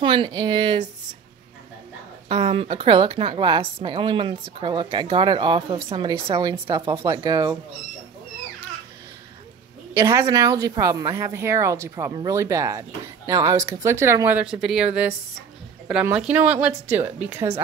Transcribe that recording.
One is acrylic, not glass. My only one that's acrylic. I got it off of somebody selling stuff off Letgo. It has an algae problem. I have a hair algae problem, really bad. Now, I was conflicted on whether to video this, but I'm like, you know what? Let's do it, because